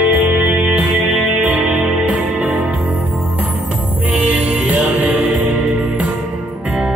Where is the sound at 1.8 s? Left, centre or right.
Right.